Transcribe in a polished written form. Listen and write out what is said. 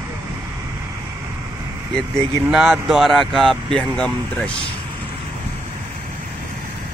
ये देखिए नाथद्वारा का विहंगम दृश्य।